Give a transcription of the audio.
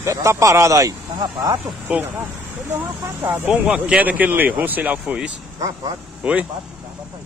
Deve tá parado aí. Carrapato? Foi uma queda que ele levou, sei lá o que foi isso. Carrapato. Foi?